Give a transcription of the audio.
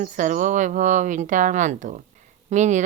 सर्व वैभव विंटाळ मानतो. मी.